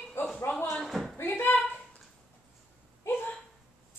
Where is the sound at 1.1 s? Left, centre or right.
Left.